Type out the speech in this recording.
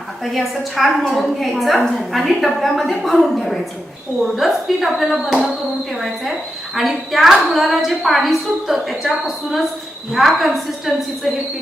आता हे असं छान मळून घ्यायचं आणि डब्यामध्ये भरून ठेवायचं. कोरडंच पीठ आपल्याला बंद करून ठेवायचं आहे आणि त्या गुळाला जे पाणी सुटतं त्याच्यापासूनच ह्या कन्सिस्टन्सीचं हे पीठ.